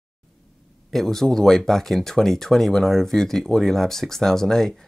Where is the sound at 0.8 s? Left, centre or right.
Centre.